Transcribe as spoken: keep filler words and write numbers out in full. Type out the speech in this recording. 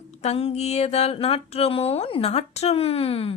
தங்கியதால் நாற்றமோ நாற்றம்.